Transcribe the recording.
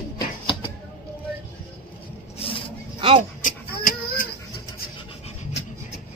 เอา